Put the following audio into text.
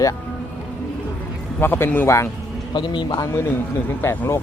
อะ ว่าเขาเป็นมือวางเขาจะมีวางมือ1 1 ถึง 8ของโลก。